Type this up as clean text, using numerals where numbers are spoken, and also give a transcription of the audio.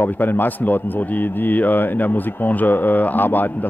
Glaube ich, bei den meisten Leuten so, die in der Musikbranche arbeiten.